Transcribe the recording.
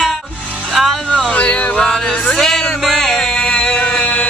I know you wanna see me.